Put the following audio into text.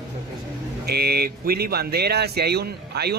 Willy Banderas, y hay un